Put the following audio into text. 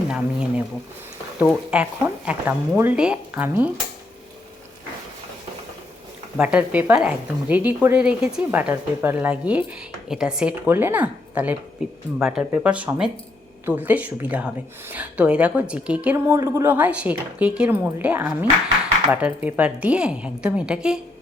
নামিয়ে নেব। তো এখন একটা মোল্ডে আমি বাটার পেপার একদম রেডি করে রেখেছি। বাটার পেপার লাগিয়ে এটা সেট করলে না তাহলে বাটার পেপার সমেত তুলতে সুবিধা হবে। তো এই দেখো, যে কেকের মোল্ডগুলো হয় সেই কেকের মোল্ডে আমি বাটার পেপার দিয়ে একদম এটাকে